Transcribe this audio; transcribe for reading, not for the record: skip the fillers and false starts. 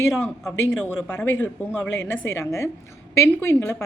ஈராங் அப்படிங்கிற ஒரு பறவைகள் பூங்காவில் என்ன செய்கிறாங்க? பெண்குயின்களை.